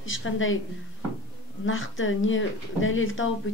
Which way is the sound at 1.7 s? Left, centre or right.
Left.